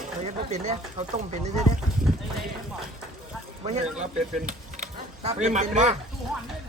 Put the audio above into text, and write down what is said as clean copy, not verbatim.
เขาเฮ็ดบ่เป็นเนี่ยเขาต้มเป็นได้เนี่ย บ่เฮ็ด ลาบเป็ดเป็น ลาบเป็ดเป็นบ่